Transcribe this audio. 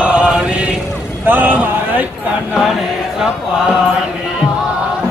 தாமரை கண்ணனே சப்பாணி.